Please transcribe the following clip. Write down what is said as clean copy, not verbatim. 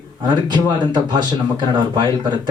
ಅನರ್ಘ್ಯವಾದಂಥ ಭಾಷೆ ನಮ್ಮ ಕನ್ನಡ ಅವ್ರ ಬಾಯಲ್ಲಿ ಬರುತ್ತೆ.